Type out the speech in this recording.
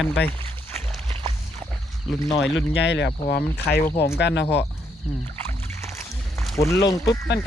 กันไป รุ่นน้อยรุ่นใหญ่เลยครับเพราะว่ามันไข่บ่พร้อมกันนะเพาะ ฝนลงปุ๊บมัน